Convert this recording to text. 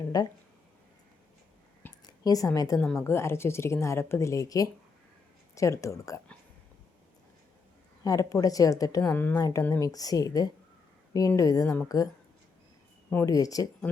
ഈ സമയത്ത് നമുക്ക് അരച്ചു വെച്ചിരിക്കുന്ന അരപ്പ് ഇതിലേക്ക് ചേർത്ത് കൊടുക്കാം. അരപ്പൂടെ ചേർത്തിട്ട് നന്നായിട്ടൊന്ന് മിക്സ് ചെയ്ത് വീണ്ടും ഇത് നമുക്ക് മൂടി വെച്ച്.